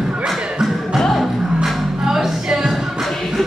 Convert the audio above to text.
We're good. Oh. Oh shit.